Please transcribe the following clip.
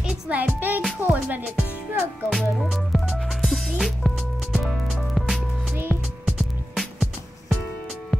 It's my big horn, but it shrunk a little. See? See?